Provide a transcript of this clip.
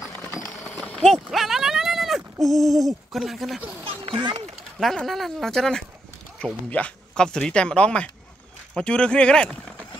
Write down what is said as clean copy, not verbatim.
វ៉ូឡាឡាឡាឡាឡាអូកិនឡាកិនឡាកិនឡាឡាឡាឡាឡាច្រើនណាជុំយ៉ាកប់សេរីតែម្ដងមកជួយរឿងគ្នាកណែ។